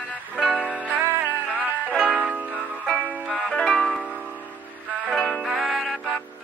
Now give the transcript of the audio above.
(no speech)